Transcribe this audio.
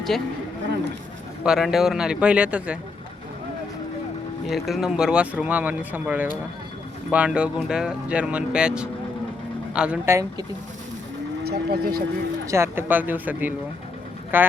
परांड्यावरून आली, पहिल्यातच आहे. एकच नंबर वासरू मामांनी सांभाळलंय बघा. बांड बुंड, जर्मन पॅच. अजून टाइम किती? 4-5 दिवसात. 4 ते 5 दिवसात येईल बघा. काय?